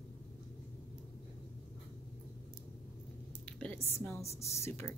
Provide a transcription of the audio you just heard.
But it smells super